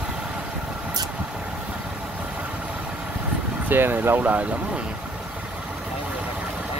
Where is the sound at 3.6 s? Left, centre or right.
Right.